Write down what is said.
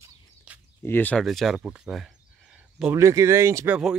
ये 4.5 फुट पे है। बबलू कितने इंच पे?